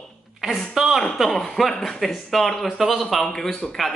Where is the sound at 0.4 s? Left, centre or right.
Centre.